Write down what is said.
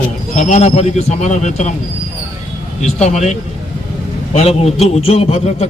సమాన పనికి సమాన వేతనం ఇస్తామని, వాళ్ళకు ఉద్యోగ భద్రత.